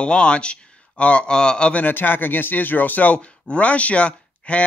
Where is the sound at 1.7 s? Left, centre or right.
Left.